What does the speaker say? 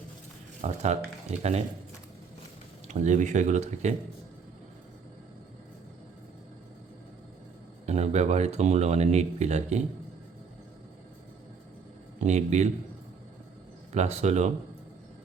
অর্থাৎ এখানে যে বিষয়গুলো থাকে, ব্যবহৃত মূল্য মানে নিট বিল আর কি, NEET bill plus হলো।